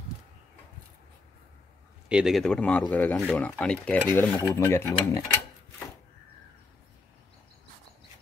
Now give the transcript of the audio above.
ඒ දෙක එතකොට මාරු කරගන්න ඕන. අනිත් කෑලි වල මොකුත්ම ගැටලුවක් නැහැ.